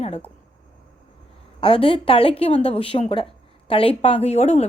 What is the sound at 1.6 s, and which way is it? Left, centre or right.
A woman's voice, left.